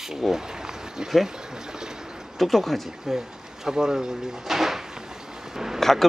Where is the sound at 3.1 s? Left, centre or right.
Centre.